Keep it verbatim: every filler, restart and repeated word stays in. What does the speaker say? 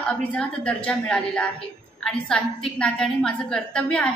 अभिजात दर्जा मिळालेला आहे आणि साहित्यिक नात्याने माझं कर्तव्य आहे.